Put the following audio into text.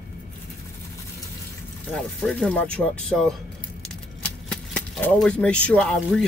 I got a fridge in my truck, so I always make sure I